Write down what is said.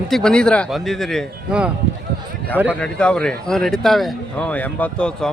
ಸಂತಿಗೆ ಬಂದಿದ್ರಾ? ಬಂದಿದ್ದೀರಿ. ಹಾಂ. ವ್ಯಾಪಾರ ನಡೀತಾವ್ರಿ. ಹಾಂ, ನಡೀತಾವೆ. ಹ್ಞೂ, 80.